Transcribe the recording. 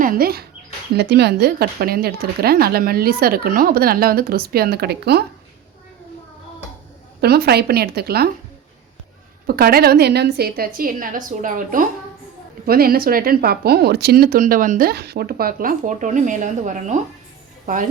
வந்து எல்லாத்தையுமே வந்து கட் பண்ணி வந்து எடுத்துருக்கிறேன். நல்லா மெல்லிசாக இருக்கணும், அப்போ தான் நல்லா வந்து கிறிஸ்பியாக வந்து கிடைக்கும். அப்புறமா ஃப்ரை பண்ணி எடுத்துக்கலாம். இப்போ கடையில் வந்து எண்ணெய் வந்து சேர்த்தாச்சு. எண்ணெய் நல்லா சூடாகட்டும். இப்போ வந்து என்ன சூடாயிட்டுன்னு பார்ப்போம். ஒரு சின்ன துண்டை வந்து போட்டு பார்க்கலாம். போட்டோன்னே மேலே வந்து வரணும். பாருங்கள்.